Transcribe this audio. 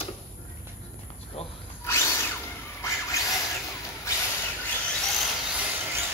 Let's go.